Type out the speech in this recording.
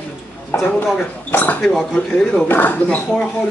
唔使好多嘅。譬如話佢企喺呢度嘅，你咪開開。